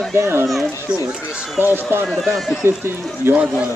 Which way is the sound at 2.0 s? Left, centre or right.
Centre.